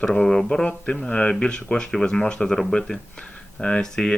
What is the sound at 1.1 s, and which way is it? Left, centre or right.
Speech, left.